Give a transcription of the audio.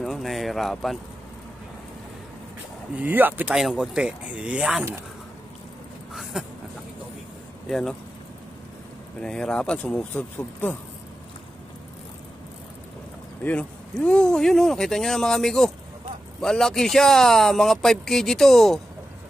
No, nahihirapan. Yapit tayo ng konti. Yan. Yan, no. Pinahirapan, sumusubsob pa. Ayun, oh. Ayun, oh. Nakita nyo na mga amigo. Malaki siya, mga 5 kg to.